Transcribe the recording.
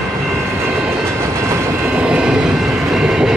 (no speech)